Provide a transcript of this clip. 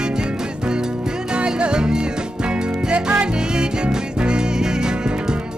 You, Christine. You know I love you. Yeah, I need you, Christine.